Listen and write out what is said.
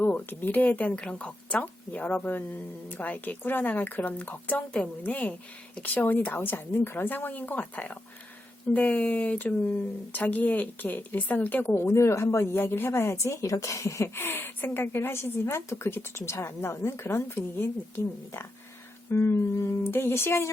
이렇게 미래에 대한 그런 걱정, 여러분과 이렇게 꾸려나갈 그런 걱정 때문에 액션이 나오지 않는 그런 상황인 것 같아요. 근데 좀 자기의 이렇게 일상을 깨고 오늘 한번 이야기를 해봐야지 이렇게 생각을 하시지만 또 그게 또 좀 잘 안 나오는 그런 분위기의 느낌입니다. 근데 이게 시간이 좀